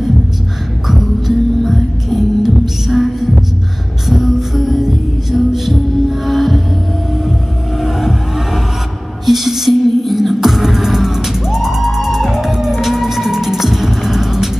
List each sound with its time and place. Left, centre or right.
0.8 s music: centre
4.1 s music: centre
9.2 s music: centre